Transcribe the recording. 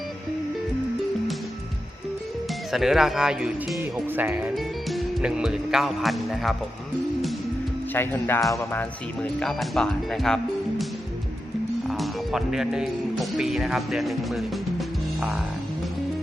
เสนอราคาอยู่ที่ 619,000 นะครับผม ใช้เงินดาวน์ประมาณ 49,000 บาทนะครับ ผ่อนเดือนหนึ่ง6 ปีนะครับ เดือนหนึ่งหมื่น